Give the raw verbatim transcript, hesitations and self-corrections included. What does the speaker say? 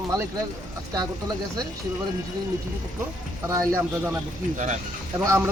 মালিকরা আজকে আগরতলা গেছে, সে ব্যাপারে মিটিং মিটিং করতো, তারা আইলে আমরা জানাবো কি হয়েছে। এবং আমরা।